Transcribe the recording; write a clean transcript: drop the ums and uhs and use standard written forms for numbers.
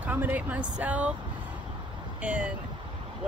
Accommodate myself and